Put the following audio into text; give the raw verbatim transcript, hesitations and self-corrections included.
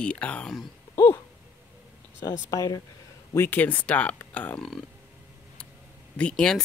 Um, ooh, is that a spider? We can stop um, the insects.